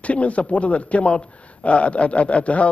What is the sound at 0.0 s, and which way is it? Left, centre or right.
A man's voice, left.